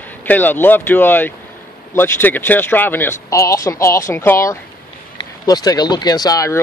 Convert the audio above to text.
Kayla, I'd love to let you take a test drive in this awesome, awesome car. Let's take a look inside real